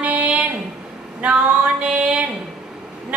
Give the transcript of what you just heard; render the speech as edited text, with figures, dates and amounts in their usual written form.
เนน นอเนน